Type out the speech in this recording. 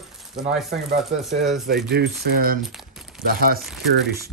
The nice thing about this is they do send the HySecurity